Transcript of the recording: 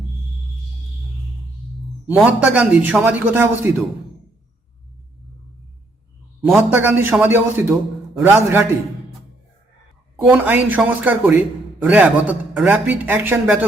মহাত্মা গান্ধীর সমাধি কোথায় অবস্থিত? মহাত্মা গান্ধীর সমাধি অবস্থিত রাজঘাটে। কোন আইন সংস্কার করে র্যাব অর্থাৎ র্যাপিড অ্যাকশন।